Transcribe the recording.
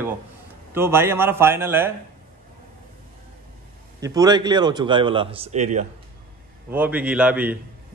देखो तो भाई हमारा फाइनल है, ये पूरा ही क्लियर हो चुका है वाला एरिया, वो भी गीला भी।